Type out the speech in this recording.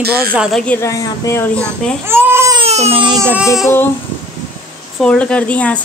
बहुत ज़्यादा गिर रहा है यहाँ पे और यहाँ पे, तो मैंने गद्दे को फोल्ड कर दी यहाँ से।